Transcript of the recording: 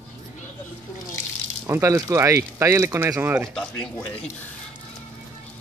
¿Dónde está el escudo? Ahí, tállele con eso, madre. Estás bien, güey.